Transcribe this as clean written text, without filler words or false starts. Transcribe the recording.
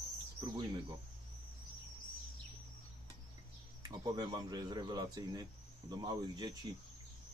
Spróbujmy go. Opowiem Wam, że jest rewelacyjny do małych dzieci.